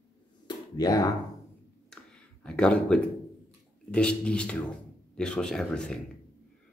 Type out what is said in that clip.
Yeah, I got it with these two. This was everything.